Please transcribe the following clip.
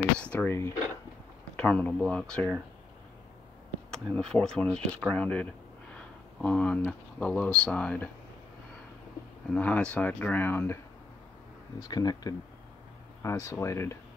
These three terminal blocks here, and the fourth one is just grounded on the low side, and the high side ground is connected, isolated.